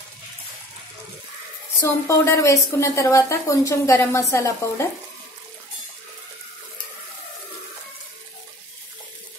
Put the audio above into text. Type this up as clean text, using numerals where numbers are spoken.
సోంపు పౌడర్ వేసుకున్న తర్వాత కొంచెం గరం మసాలా పౌడర్,